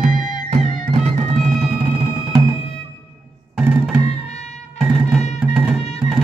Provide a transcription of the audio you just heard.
(no speech)